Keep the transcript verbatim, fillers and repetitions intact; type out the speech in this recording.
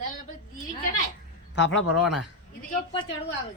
ફાફડા ભરવાના. ઉપર ચડવું આવે.